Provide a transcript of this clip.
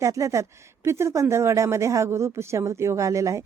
त्यातल्या त्यात पितृ पंधरवड्यामध्ये हा गुरु पुष्यामृत योग आलेला आहे.